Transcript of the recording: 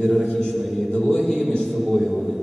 Ієрархічної ідеології, між собою вони.